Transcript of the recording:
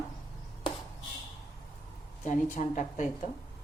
त्याने छान टाकता येतं.